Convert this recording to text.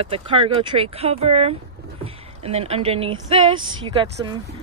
The cargo tray cover, and then underneath this you got some